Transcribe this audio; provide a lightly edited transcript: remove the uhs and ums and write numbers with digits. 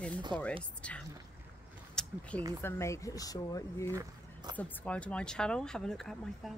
In the forest. Please make sure you subscribe to my channel. Have a look at my